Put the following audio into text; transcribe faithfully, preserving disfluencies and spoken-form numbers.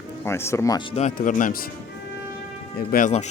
Ой, сурмач, давайте вернемося. Якби я знав, що